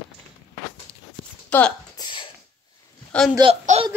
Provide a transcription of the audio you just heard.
But on the other